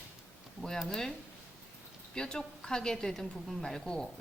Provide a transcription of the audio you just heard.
모양을 뾰족하게 되던 부분 말고.